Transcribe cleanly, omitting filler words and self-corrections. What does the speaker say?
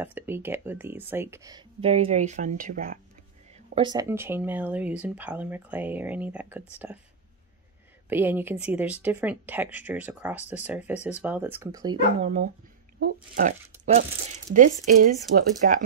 That we get with these, like very, very fun to wrap or set in chainmail or use in polymer clay or any of that good stuff. But yeah, and you can see there's different textures across the surface as well. That's completely normal. Oh, all right. Well, this is what we've got.